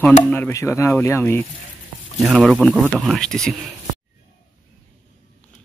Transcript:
এখন আর বেশি কথা না বলি, আমি যখন আবার রোপণ করবো তখন আসতেছি।